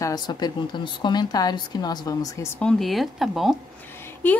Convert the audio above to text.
A sua pergunta nos comentários que nós vamos responder, tá bom? E